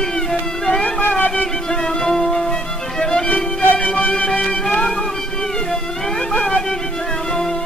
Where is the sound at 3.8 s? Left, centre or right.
Left.